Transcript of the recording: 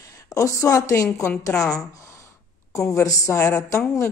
Eu só até encontrar conversar era tão.